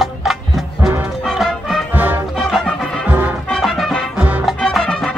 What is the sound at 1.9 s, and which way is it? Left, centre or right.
Music, right.